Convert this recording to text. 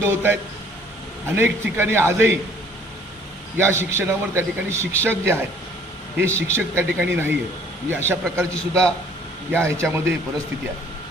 होत आहेत. अनेक ठिकाणी आजही या शिक्षणावर त्या ठिकाणी शिक्षक जे आहेत हे शिक्षक त्या ठिकाणी नाही आहेत. म्हणजे अशा प्रकारची सुद्धा या ह्याच्यामध्ये परिस्थिती आहे.